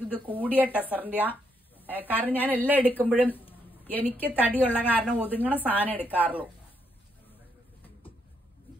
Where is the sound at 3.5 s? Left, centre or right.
Centre.